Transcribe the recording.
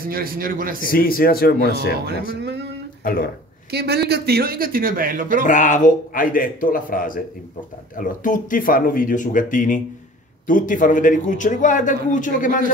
Signore e signori, buonasera. Sì, signore, signori, buonasera. No, buonasera. Allora. Che bello il gattino è bello, però. Bravo, hai detto la frase importante. Allora, tutti fanno video su gattini. Tutti fanno vedere i cuccioli, guarda il cucciolo che mangia.